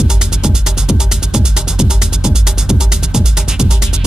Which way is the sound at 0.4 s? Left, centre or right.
Centre.